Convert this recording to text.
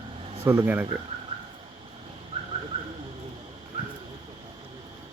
சொல்லுங்கள் எனக்கு.